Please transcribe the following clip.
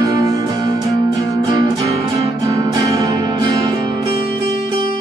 (no speech)